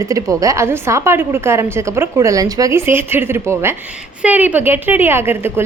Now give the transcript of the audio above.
எடுத்துகிட்டு போக. அதுவும் சாப்பாடு கொடுக்க ஆரம்பிச்சதுக்கப்புறம் கூட லஞ்ச் பேக்கையும் சேர்த்து எடுத்துகிட்டு போவேன். சரி, இப்போ கெட் ரெடி ஆகிறதுக்குள்ளே.